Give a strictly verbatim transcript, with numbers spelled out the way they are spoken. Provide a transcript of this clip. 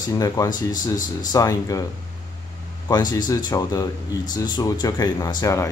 新的关系式时，上一个关系式求的已知数就可以拿下来。